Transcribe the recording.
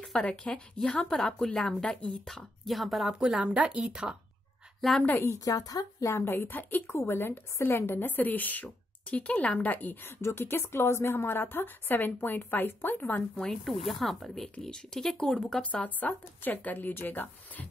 फर्क है, यहां पर आपको लैम्डा ई था, यहां पर आपको लैम्डा ई था। लैम्डा ई क्या था? लैम्डा ई था equivalent slenderness ratio, ठीक है, लैम्डा ई जो कि किस क्लॉज में हमारा था 7.5.1.2, यहां पर देख लीजिए, ठीक है, कोड बुक आप साथ साथ चेक कर लीजिएगा।